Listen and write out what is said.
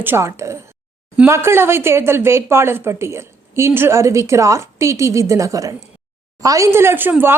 குற்றச்சாட்டு. மக்களவைத் தேர்தல் வேட்பாளர் பட்டியல் இன்று அறிவிக்கிறார் டிடிவி தினகரன். 5 லட்சம்.